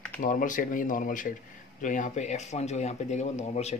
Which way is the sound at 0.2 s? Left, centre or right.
Left.